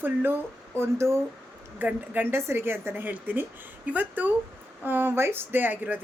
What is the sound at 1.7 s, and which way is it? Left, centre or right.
Speech, right.